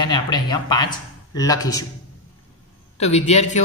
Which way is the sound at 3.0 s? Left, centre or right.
Centre.